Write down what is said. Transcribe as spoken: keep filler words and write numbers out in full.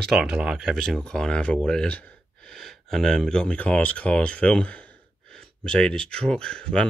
I'm starting to like every single car now for what it is. And um, we got my cars, cars film, Mercedes truck, van.